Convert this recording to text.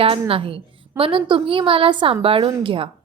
नाही, म्हणून तुम्ही मला सांभाळून घ्या.